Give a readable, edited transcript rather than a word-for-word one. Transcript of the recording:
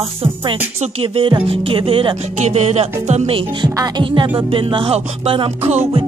Awesome friend, so give it up, give it up, give it up for me. I ain't never been the hoe, but I'm cool with.